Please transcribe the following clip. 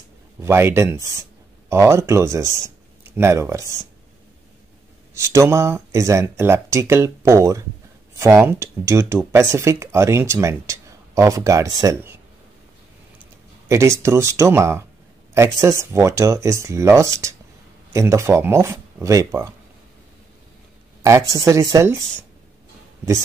Widens or closes, narrowers. Stoma is an elliptical pore formed due to specific arrangement of guard cell. It is through stoma excess water is lost in the form of vapor. Accessory cells. The